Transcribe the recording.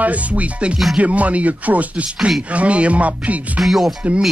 Sweet, think he get money across the street. Me and my peeps, we off the meat.